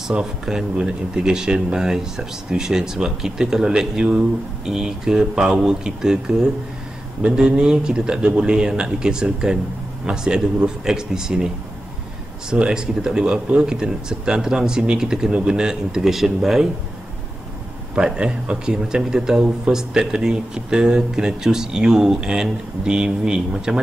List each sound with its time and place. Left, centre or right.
0.1 s speech: centre
12.4 s speech: centre
17.9 s speech: centre